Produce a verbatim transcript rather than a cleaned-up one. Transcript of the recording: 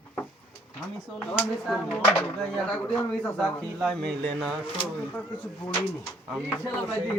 আমি চলি তার মন জোগাইয়া, দাখিলায় মেলে না সই। কিছু বলিনি। আমি।